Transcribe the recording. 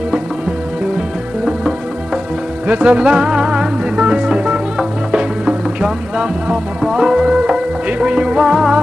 There's a land in the city, come down from above. If you are.